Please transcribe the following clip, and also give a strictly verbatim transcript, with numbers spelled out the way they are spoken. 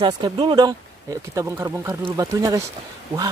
Subscribe dulu dong. Ayo kita bongkar-bongkar dulu batunya guys. Wow.